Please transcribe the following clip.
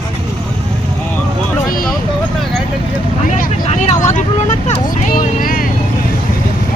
গাড়ির আওয়াজ উঠলো না একটা?